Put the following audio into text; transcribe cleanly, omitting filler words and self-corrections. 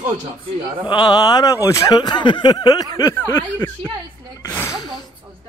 ყოჩაღ, კი, არა. არა ყოჩაღ. ამიტომ აირჩია ეს ლექსი, რომ მოსწონს.